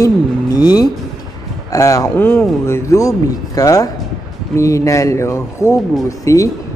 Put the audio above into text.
Inni a'udzubika minal khubuthi.